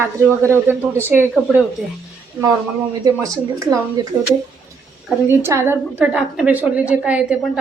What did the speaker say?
चादरी वगैरे होते आणि थोडेसे कपडे होते नॉर्मल. मग मी ते मशीनलाच लावून घेतले होते, कारण की चादर फक्त टाकण्यापेक्षा जे काय आहे ते पण.